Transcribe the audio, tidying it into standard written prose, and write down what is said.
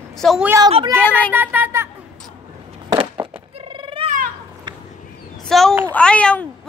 So we are giving. So I am.